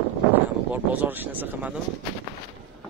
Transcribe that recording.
Kami bor. Bozor hech narsa qilmadimi?